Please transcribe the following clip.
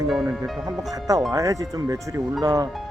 경우는 이제 또 한번 갔다 와야지 좀 매출이 올라.